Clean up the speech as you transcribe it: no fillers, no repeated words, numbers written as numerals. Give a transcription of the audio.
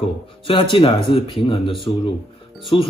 所以它进来是平衡的输入，输出。